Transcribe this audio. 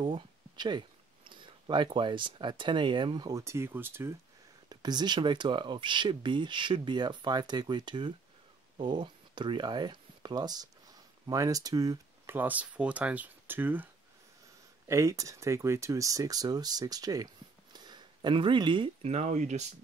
4j. Likewise, at 10 a.m. or t equals 2, the position vector of ship B should be at 5 take away 2, or 3i, plus minus 2 plus 4 times 2, 8 take away 2 is 6, so 6j. And really, now you just